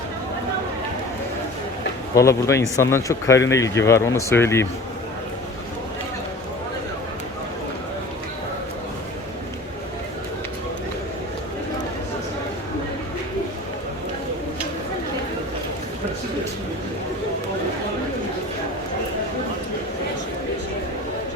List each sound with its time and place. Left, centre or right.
2.1 s speech: centre